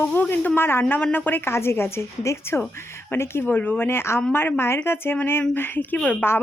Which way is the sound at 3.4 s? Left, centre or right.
Left.